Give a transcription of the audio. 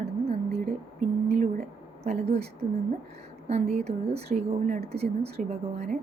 നടന്ന് നന്ദിയുടെ പിന്നിലൂടെ വലതുവശത്ത് നിന്ന് നന്ദിയെ തൊഴുതു ശ്രീകോവിലിനടുത്ത് ചെന്നു ശ്രീ ഭഗവാനെ.